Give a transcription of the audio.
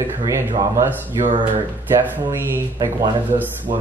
The Korean dramas, you're definitely like one of those women.